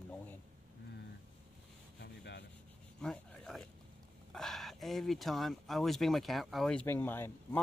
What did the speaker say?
Annoying. Tell me about it. Every time I always bring my I always bring my